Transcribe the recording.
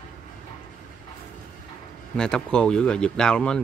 Nay tóc khô dữ rồi, giật đau lắm á.